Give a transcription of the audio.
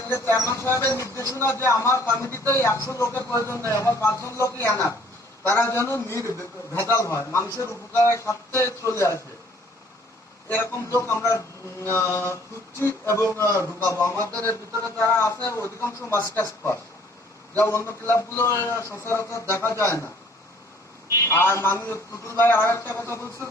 Chairman সাহেবের নির্দেশনা যে আমার কমিটিতে 100 লোকের প্রয়োজন নেই, আমার 5 জন লোকই আনা, তারা যেন নির্ভেজাল হয়, মানুষের উপকারের স্বার্থে চলে আসে, এরকম লোক আমরা খুঁজছি এবং ঢুকাবো। আমাদের এর ভিতরে যারা আছে অধিকাংশ মাস্টার্স পাস, যা অন্য ক্লাবগুলো সচরাচর দেখা যায় না। আর মানুষ টুটুল ভাই আর একটা কথা বলছে।